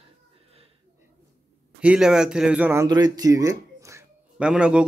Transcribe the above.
High Level televizyon Android TV. Ben buna Google